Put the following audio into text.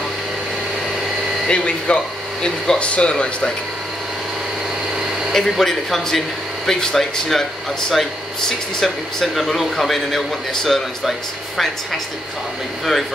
Here we've got sirloin steak. Everybody that comes in, beef steaks, you know, I'd say 60-70% of them will all come in and they'll want their sirloin steaks. Fantastic cut of meat, very, very